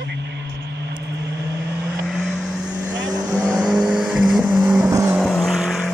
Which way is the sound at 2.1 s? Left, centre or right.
Centre.